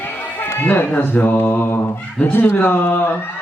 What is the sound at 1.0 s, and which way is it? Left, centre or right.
Speech, left.